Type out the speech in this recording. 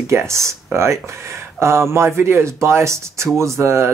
Guess, right? My video is biased towards the